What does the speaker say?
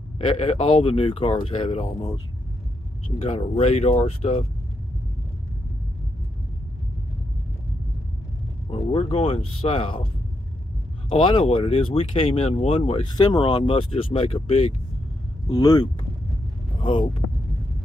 All the new cars have it almost. Some kind of radar stuff. Well, we're going south. Oh, I know what it is. We came in one way. Cimarron must just make a big loop, I hope.